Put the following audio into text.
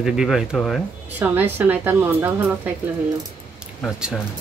যদি বিবাহিত হয়? সমস্যা নাই, তার মনটা ভালো থাকলে হইল। আচ্ছা।